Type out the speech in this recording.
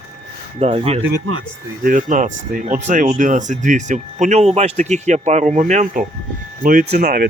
Да, він. 19-й. 19-й. Оцей 11200. По ньому, бач, таких є пару моментів. Ну і ціна від.